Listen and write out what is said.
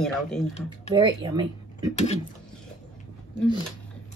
Very yummy.